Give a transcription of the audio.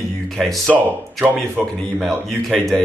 UK. So, drop me a fucking email,